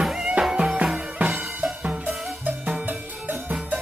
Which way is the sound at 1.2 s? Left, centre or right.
Right.